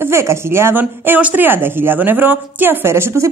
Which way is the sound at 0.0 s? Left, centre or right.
Right.